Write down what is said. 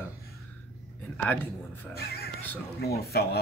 And I didn't want to foul. So You don't want to foul.